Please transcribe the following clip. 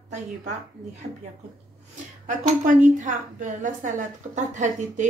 طيبة اللي يحب ياكل. Accompagnيتها ب la salade قطعتها des dés.